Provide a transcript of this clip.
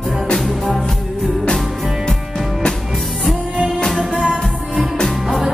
But I think about you. Sitting in the backseat of a